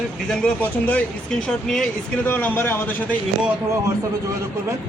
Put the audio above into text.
ডিজাইনগুলো পছন্দ হয় স্ক্রিনশট নিয়ে স্ক্রিনে দেওয়া নাম্বারে আমাদের সাথে ইমো অথবা হোয়াটসঅ্যাপে যোগাযোগ করবেন।